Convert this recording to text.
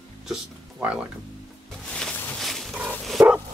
Just why I like them.